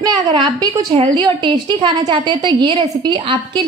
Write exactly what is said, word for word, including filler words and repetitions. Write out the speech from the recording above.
में अगर आप भी कुछ हेल्दी और टेस्टी खाना चाहते हैं तो ये रेसिपी आपके।